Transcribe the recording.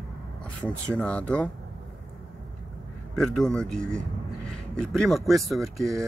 Ha funzionato per due motivi. Il primo è questo, perché